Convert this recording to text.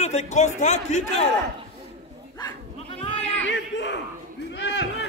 Tem que encostar aqui, cara.